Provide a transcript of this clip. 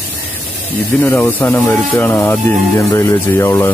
ഇതിനൊരു അവസാനം വരുത്തുകയാണ് ആദ്യം ഇന്ത്യൻ റെയിൽവേ ചെയ്യാനുള്ളത്.